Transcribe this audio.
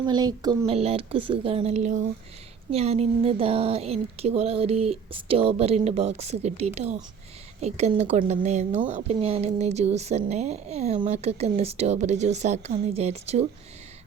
അലൈക്കും, എല്ലാവർക്കും സുഖമാണല്ലോ. ഞാനിന്നിതാ എനിക്ക് ഒരു സ്ട്രോബെറിന്റെ ബോക്സ് കിട്ടിയിട്ടോ, എനിക്കിന്ന് കൊണ്ടുവന്നായിരുന്നു. അപ്പം ഞാനിന്ന് ജ്യൂസ് തന്നെ മക്കൾക്ക് ഇന്ന് സ്ട്രോബെറി ജ്യൂസ് ആക്കാമെന്ന് വിചാരിച്ചു.